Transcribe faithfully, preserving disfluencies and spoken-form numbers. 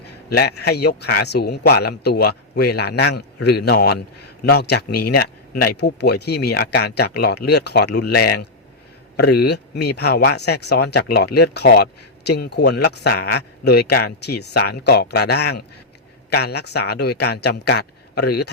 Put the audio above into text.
และให้ยกขาสูงกว่าลำตัวเวลานั่งหรือนอน นอกจากนี้เนี่ยในผู้ป่วยที่มีอาการจากหลอดเลือดขอดรุนแรง หรือมีภาวะแทรกซ้อนจากหลอดเลือดขอด จึงควรรักษาโดยการฉีดสารก่อกระด้าง การรักษาโดยการจำกัดหรือ